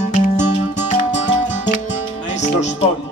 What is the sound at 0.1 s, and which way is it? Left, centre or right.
Music, left.